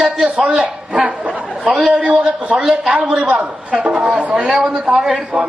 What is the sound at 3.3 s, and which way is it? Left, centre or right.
Speech, right.